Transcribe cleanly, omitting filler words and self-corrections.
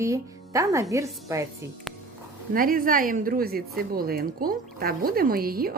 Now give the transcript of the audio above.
Та набір спецій. Нарізаємо, друзі, цибулинку та будемо її